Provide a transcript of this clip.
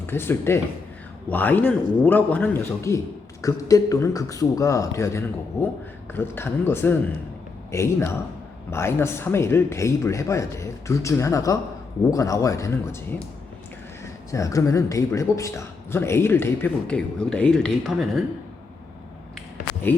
이렇게 했을 때 y는 5라고 하는 녀석이 극대 또는 극소가 돼야 되는 거고, 그렇다는 것은 a나 마이너스 3a를 대입을 해봐야 돼. 둘 중에 하나가 5가 나와야 되는 거지. 자, 그러면은 대입을 해봅시다. 우선 a를 대입해 볼게요. 여기다 a를 대입하면은 a.